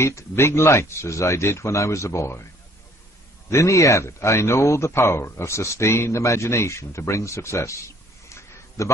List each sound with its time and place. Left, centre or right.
0.0 s speech: left
3.4 s speech: left
8.3 s a sound: left